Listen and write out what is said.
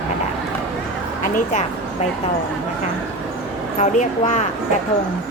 ประดับ อันนี้จากใบตองนะคะ เขาเรียกว่ากระทง